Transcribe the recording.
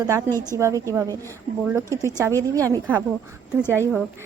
দাঁত নেই, চিবাবে কীভাবে? বললো কি তুই চাবিয়ে দিবি আমি খাবো। তো যাই হোক।